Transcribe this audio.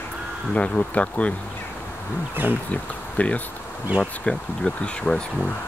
Даже вот такой памятник, крест, 25 2008.